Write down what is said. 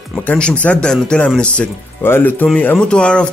ما كانش مصدق انه طلع من السجن، وقال لتومي أموت واعرف.